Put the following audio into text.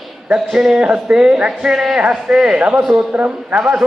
దక్షిణే హస్తే దక్షిణే హస్తే నవసూత్రం.